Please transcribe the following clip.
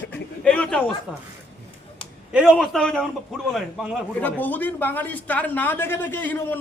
এই হচ্ছে অবস্থা, এই অবস্থা হয়েছে এখন ফুটবলের, বাংলার ফুটবলের। এটা বহুদিন বাঙালি স্টার না দেখে দেখে হীনমন্য।